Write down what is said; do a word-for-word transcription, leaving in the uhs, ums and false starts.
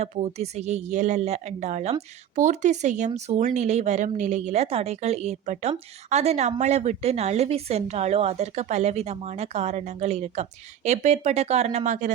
பூர்த்தி செய்ய இயலல்ல என்றாலும் பூர்த்தி செய்யும் சூழ்நிலை வரும் நிலையில தடைகள் ஏற்பட்டும் அது நம்மளை விட்டு நழுவி சென்றாலோ அதற்கு பலவிதமான காரணங்கள் இருக்கும். எப்பேற்பட்ட காரணமாக.